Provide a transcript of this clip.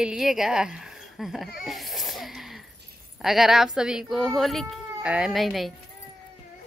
लीजिएगा। अगर आप सभी को होली नहीं।